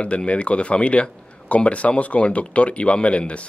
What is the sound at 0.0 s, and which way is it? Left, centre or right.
Speech, left.